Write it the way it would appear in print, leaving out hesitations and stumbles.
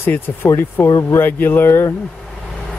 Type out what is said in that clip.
See, it's a 44 regular.